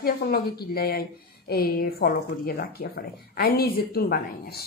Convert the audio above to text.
আফার লগে কিল্লাই আঁই এই ফলো করিয়ে লাকি আফারে? আঁই নিজেত্তুন বানাইয়ার।